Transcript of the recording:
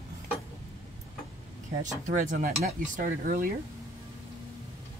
Catch the threads on that nut you started earlier.